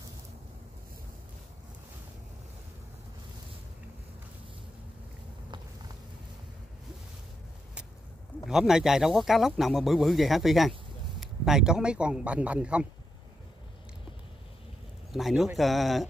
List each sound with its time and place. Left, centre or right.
8.5 s a man's voice: centre
15.1 s speech: centre